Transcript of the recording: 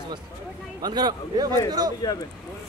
बंद करो। बंद करो।